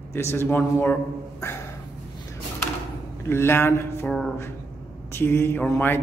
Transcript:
This is one more LAN for TV or my.